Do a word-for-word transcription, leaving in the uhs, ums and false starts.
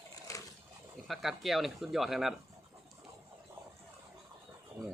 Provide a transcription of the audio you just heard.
ผักกาดแก้วนี่สุดยอดขนาด